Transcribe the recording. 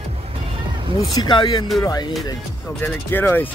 Música bien duro ahí, miren lo que les quiero decir.